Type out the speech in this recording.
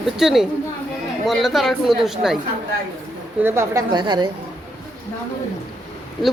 বুঝছো নি? মরলে তার আর কোনো দোষ নাই। তুমি বাপ ডাকবায় কারে?